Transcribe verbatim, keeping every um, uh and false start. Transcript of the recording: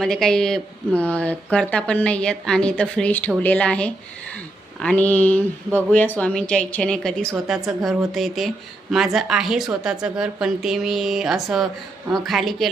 मध्ये काही म, करता पण नाही येत. आणि इथं फ्रीज ठेवलेला आहे. आणि बघूया स्वामींच्या इच्छेने कधी स्वतःचं घर होतं आहे ते. माझं आहे स्वतःचं घर, पण ते मी असं अ, खाली केलं.